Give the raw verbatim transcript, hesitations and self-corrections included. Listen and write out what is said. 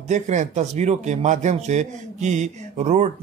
देख रहे हैं तस्वीरों के माध्यम से कि रोड।